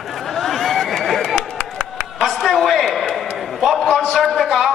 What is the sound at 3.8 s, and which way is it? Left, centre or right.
Speech, centre.